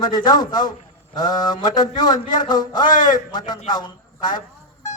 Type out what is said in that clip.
मध्ये जाऊ. जाऊ. मटन पिऊ आणि बिअर खाऊ. अय, मटण खाऊन काय?